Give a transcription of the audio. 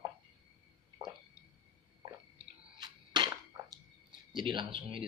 Jadi langsung aja.